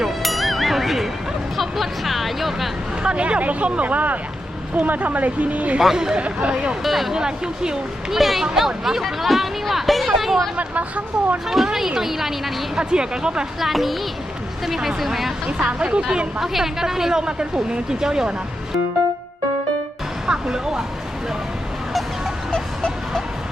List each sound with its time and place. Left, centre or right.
0.0 s music: centre
1.5 s speech: centre
3.0 s speech: right
6.8 s speech: centre
7.1 s speech: centre
8.1 s speech: centre
10.6 s speech: right
11.4 s speech: centre
12.7 s speech: right
13.6 s speech: centre
15.8 s speech: right
16.4 s speech: centre
20.2 s speech: centre